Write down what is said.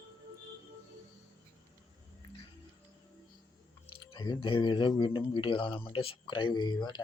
ദയവേത് വീണ്ടും വീഡിയോ കാണാൻ വേണ്ടി സബ്സ്ക്രൈബ് ചെയ്യുക.